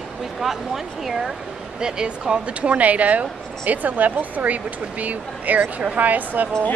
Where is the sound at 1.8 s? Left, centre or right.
Right.